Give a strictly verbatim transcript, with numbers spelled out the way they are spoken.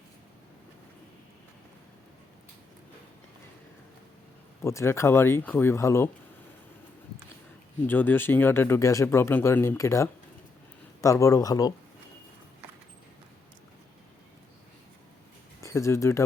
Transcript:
প্রতিটা খাবারই খুবই ভালো, যদিও সিঙ্গারাটা একটু গ্যাসের প্রবলেম করে নিমকিটা, তারপরও ভালো। খেজুর দুইটা।